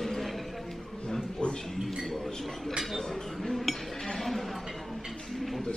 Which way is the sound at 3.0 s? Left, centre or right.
Centre.